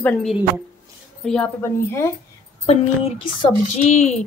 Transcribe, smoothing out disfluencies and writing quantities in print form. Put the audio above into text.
बन भी रही है। और यहाँ पे बनी है पनीर की सब्जी।